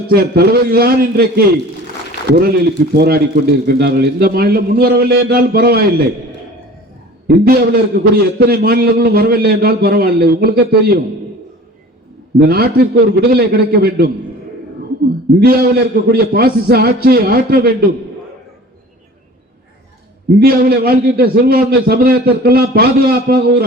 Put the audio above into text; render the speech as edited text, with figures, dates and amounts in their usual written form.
தளபதி தான் இன்றைக்கு குரல் எழுப்பி போராடி கொண்டிருக்கின்றார்கள். எந்த மாநிலம் முன்வரவில்லை என்றாலும் பரவாயில்லை, இந்தியாவில் இருக்கக்கூடிய எத்தனை மாநிலங்களும் வரவில்லை என்றால் பரவாயில்லை. உங்களுக்கே தெரியும், இந்த நாட்டிற்கு ஒரு விடுதலை கிடைக்க வேண்டும், இந்தியாவில் இருக்கக்கூடிய பாசிச ஆட்சியை ஆற்ற வேண்டும், இந்தியாவிலே வாழ்கின்ற சிறுபான்மை சமுதாயத்திற்கெல்லாம் பாதுகாப்பாக ஒரு